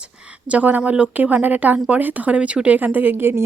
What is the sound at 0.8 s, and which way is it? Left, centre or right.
Speech, right.